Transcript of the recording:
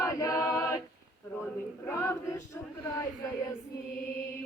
Промінь правди, що край заяснів.